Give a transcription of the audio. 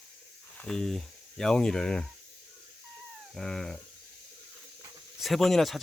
이 야옹이를 세 번이나 찾아.